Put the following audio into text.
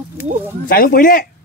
ใส่ถุงปุ๋ยนี่